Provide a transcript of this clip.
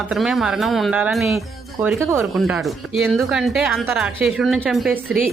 మాత్రమే మరణం ఉండాలని కోరిక కోరుకుంటాడు. ఎందుకంటే అంత రాక్షసుడిని చంపే స్త్రీ.